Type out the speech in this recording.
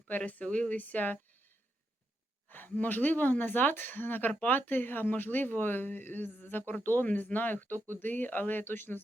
Переселилися, можливо, назад на Карпати, а можливо, за кордон, не знаю, хто куди, але я точно.